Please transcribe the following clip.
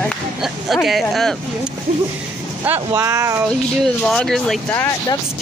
Okay, wow, you do vloggers like that? That's